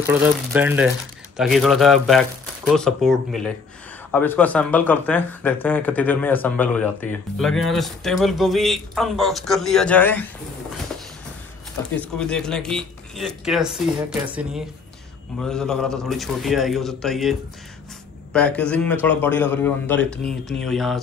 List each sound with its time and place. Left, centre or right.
0.0 s a man's voice: centre
11.9 s a man's voice: centre